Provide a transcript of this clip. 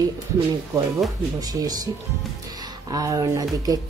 মানে করব, বসিয়ে এসেছি। আর অন্যদিকে।